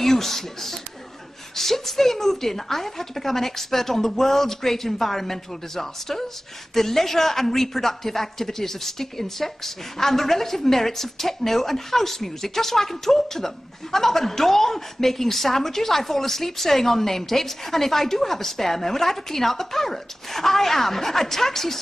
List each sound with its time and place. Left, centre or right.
0.0 s a woman's voice: centre